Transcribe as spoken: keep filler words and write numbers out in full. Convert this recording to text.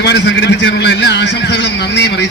പരിപാടി സംഘടിപ്പിച്ചതിനുള്ള എല്ലാ ആശംസകളും നന്ദിയും അറിയിച്ചു.